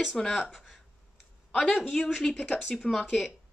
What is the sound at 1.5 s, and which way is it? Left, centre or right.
Speech, left.